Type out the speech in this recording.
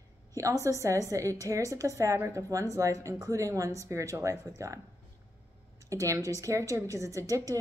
He also says that it tears at the fabric of one's life, including one's spiritual life with God. It damages character because it's addictive.